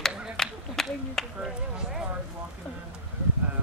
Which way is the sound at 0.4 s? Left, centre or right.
Centre.